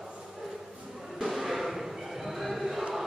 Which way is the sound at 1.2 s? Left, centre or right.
Centre.